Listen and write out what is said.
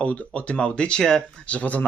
o tym audycie, że wchodzą na